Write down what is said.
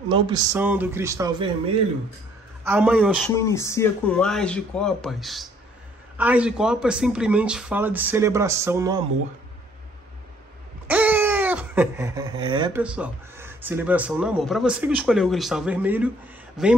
Na opção do cristal vermelho, a Mãe Oxum inicia com Ás de Copas. Ás de Copas simplesmente fala de celebração no amor. É, pessoal, celebração no amor. Para você que escolheu o cristal vermelho, vem.